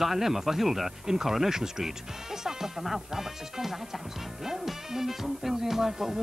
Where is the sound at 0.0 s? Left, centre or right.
Centre.